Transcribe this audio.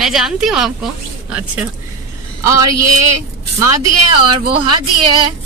मैं जानती हूँ आपको। अच्छा, और ये मादी है और वो हादी है।